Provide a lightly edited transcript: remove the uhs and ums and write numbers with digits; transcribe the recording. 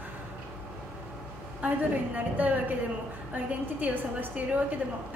アイドルになりたいわけでも、アイデンティティを探しているわけでも。